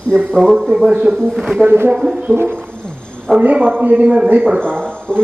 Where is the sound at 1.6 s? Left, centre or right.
Right.